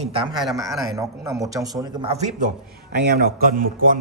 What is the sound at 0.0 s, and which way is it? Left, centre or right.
A man's voice, centre.